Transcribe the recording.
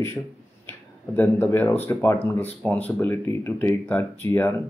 Then the warehouse department responsibility to take that GRM.